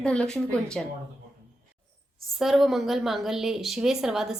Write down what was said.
धनलक्ष्मी कुंचन. सर्व मंगल मांगल्ये शिवे सर्वार्थ.